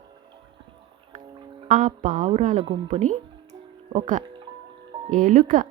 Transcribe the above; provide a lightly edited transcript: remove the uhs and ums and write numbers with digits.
ఆ పావురాల గుంపుని ఒక ఎలుక.